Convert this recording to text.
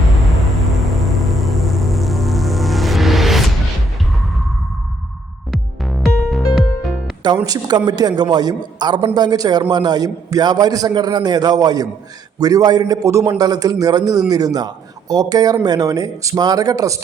Township committee അംഗമായും urban bank ചെയർമാനായും വ്യാപാരി സംഘടനാ നേതാവായും ഗുരുവായൂരിന്റെ പൊതുമണ്ഡലത്തിൽ നിറഞ്ഞു നിന്നിരുന്ന OKR മേനോനെ സ്മാരക ട്രസ്റ്റ്.